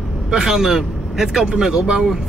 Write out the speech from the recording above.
We gaan het kampement opbouwen.